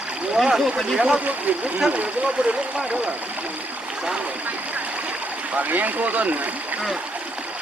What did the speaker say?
ปลาแยงโทต้น